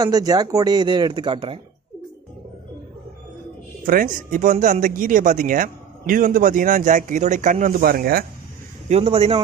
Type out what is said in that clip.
அந்த ஜாக்கோடைய இதை எடுத்து காட்டுறேன். ஃப்ரெண்ட்ஸ், இப்போ வந்து அந்த கீரியை பார்த்தீங்க. இது வந்து பார்த்தீங்கன்னா ஜாக். இதோடைய கண் வந்து பாருங்கள். இது வந்து பார்த்தீங்கன்னா.